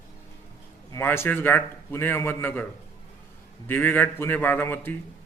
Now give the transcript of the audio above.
Malshej Ghat Pune Ahmednagar, Dive Ghat Pune Baramati.